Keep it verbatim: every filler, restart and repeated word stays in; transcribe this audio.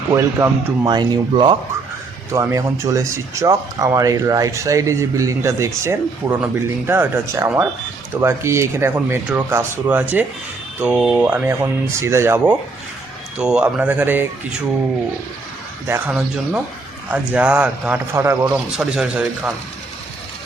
Welcome to my new blog. তো আমি এখন চলে এসেছি চক। আমার এই রাইট সাইডে যে বিল্ডিংটা দেখছেন, পুরোনো বিল্ডিংটা, ওটা হচ্ছে আমার। তো বাকি এখানে এখন মেট্রোর কাজ শুরু আছে। তো আমি এখন সিধা যাব তো আপনাদের এখানে কিছু দেখানোর জন্য। আর যা গাঁট ফাটা গরম, sorry sorry sorry, গান।